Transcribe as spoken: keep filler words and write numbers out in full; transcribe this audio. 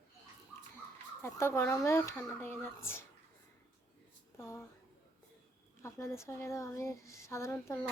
এত গরমেও ঠান্ডা লেগে যাচ্ছে। তো আপনাদের সঙ্গে তো আমি সাধারণত।